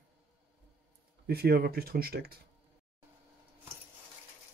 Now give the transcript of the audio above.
Wie viel hier wirklich drin steckt.